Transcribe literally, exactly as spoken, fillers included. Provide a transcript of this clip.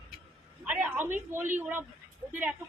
আরে আমি বলি, ওরা ওদের এত।